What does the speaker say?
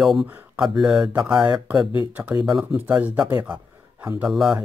اليوم قبل دقائق بتقريبا 15 دقيقة. حمد الله.